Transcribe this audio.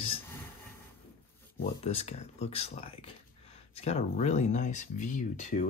What this guy looks like. It's got a really nice view to